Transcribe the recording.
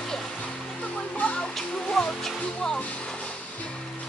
Такой вау, вау, вау.